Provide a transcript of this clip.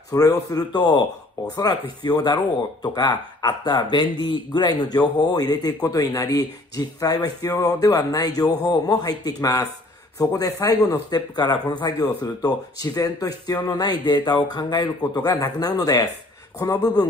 それをすると、おそらく必要だろうとか、あったら便利ぐらいの情報を入れていくことになり、実際は必要ではない情報も入ってきます。そこで最後のステップからこの作業をすると、自然と必要のないデータを考えることがなくなるのです。この部分。